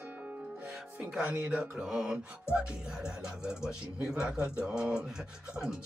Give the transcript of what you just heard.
Think I need a clone. Work it out, I love her, but she move like a don. I'm